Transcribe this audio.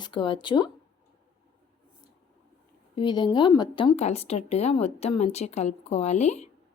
చేసుకోవచ్చు. ఈ విధంగా మొత్తం కలిసేటట్టుగా మొత్తం మంచిగా కలుపుకోవాలి.